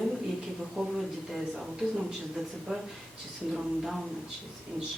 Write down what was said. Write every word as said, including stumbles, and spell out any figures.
Які виховують дітей з аутизмом, чи з Д Ц П, чи синдромом Дауна, чи з іншим.